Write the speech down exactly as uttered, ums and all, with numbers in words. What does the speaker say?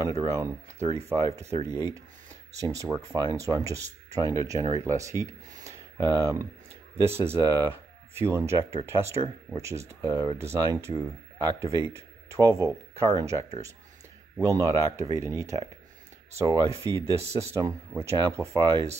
It around thirty-five to thirty-eight. Seems to work fine, so I'm just trying to generate less heat. Um, this is a fuel injector tester, which is uh, designed to activate twelve volt car injectors. Will not activate an E TEC. So I feed this system, which amplifies